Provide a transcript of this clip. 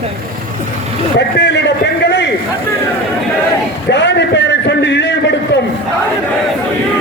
பட்டியலின பெண்களை ஜாதி பெயரை சொல்லி இழிவுபடுத்தும்.